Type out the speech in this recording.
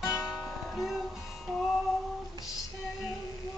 You fall the same.